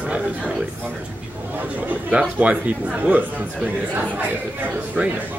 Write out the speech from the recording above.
It is released. That's why people work and spend economic effort to restrain it.